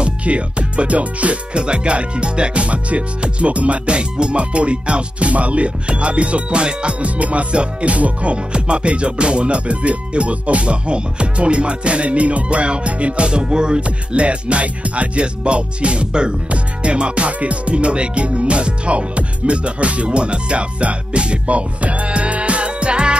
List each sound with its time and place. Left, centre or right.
0.0 s speech: right